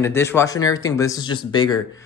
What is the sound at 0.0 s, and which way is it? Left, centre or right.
Speech, centre.